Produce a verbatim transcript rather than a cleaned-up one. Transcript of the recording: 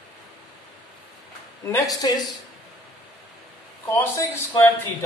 Next is cosec square theta.